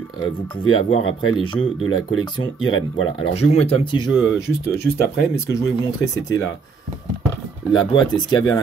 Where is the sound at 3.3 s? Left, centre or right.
Left.